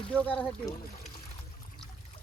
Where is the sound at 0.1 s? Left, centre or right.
Centre.